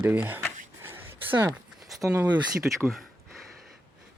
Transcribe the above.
Все, встановив сіточку.